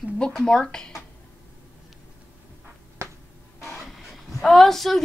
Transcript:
Bookmark. So.